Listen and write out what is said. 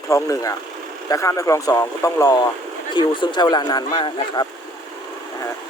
คลองหนึ่งอ่ะจะข้ามไปคลองสองก็ต้องรอคิวซึ่งใช้เวลานานมากนะครับ นะฮะ